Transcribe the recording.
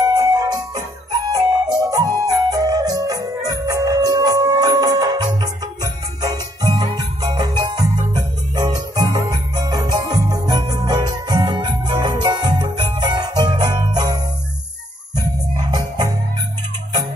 (no speech)